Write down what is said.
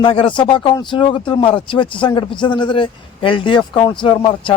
നഗരസഭാ കൗൺസിൽ യോഗത്തിൽ മറച്ചുവെച്ച് സംഘടിപ്പിച്ചതിനെതിരെ LDF കൗൺസിലർമാർ.